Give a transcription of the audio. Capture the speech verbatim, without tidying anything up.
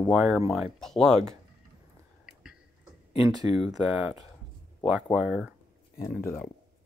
Wire my plug into that black wire and into that.